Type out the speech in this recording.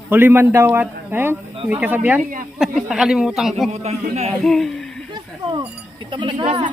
Huli man daw at, ayun, may kasabihan. Nakalimutan ko. Kalimutan ko na eh. Kita mo.